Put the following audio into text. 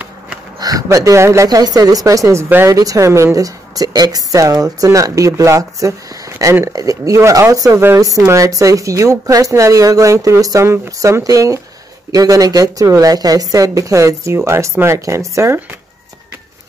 But they are, like I said, this person is very determined to excel, to not be blocked. And you are also very smart. So if you personally are going through something, you're going to get through, like I said, because you are smart, Cancer.